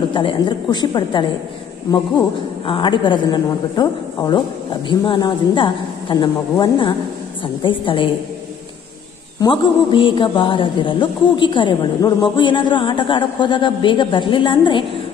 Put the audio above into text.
ಪಡ್ತಾಳೆ, ಅಂದರೆ ಖುಷಿ ಪಡ್ತಾಳೆ. ಮಗು ಆಡಿ ಬರೋದನ್ನು ನೋಡಿಬಿಟ್ಟು ಅವಳು ಅಭಿಮಾನದಿಂದ ತನ್ನ ಮಗುವನ್ನು ಸಂತೈಸ್ತಾಳೆ. ಮಗುವು ಬೇಗ ಬಾರದಿರಲು ಕೂಗಿ ಕರೆವಳು. ನೋಡು, ಮಗು ಏನಾದರೂ ಆಟ ಆಡೋಕೆ ಹೋದಾಗ ಬೇಗ ಬರಲಿಲ್ಲ ಅಂದರೆ.